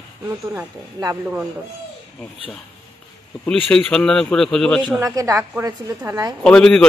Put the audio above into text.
নতুন হাটে লাবলু মণ্ডল। আচ্ছা, তো পুলিশ সেই সন্ধানে করে খুঁজে পাচ্ছে না? পুলিশ ওনাকে ডাক করেছিল থানায়। কবে বিক্রি করে?